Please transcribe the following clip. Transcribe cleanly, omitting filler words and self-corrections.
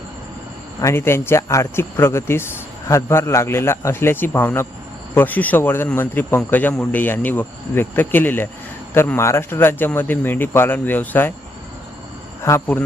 आणि त्यांच्या आर्थिक प्रगतीस हातभार लागलेला असल्याची भावना पशुसंवर्धन मंत्री पंकजा मुंडे यांनी व्यक्त केलेली आहे. तर महाराष्ट्र राज्यामध्ये मेंढीपालन व्यवसाय हा पूर्ण.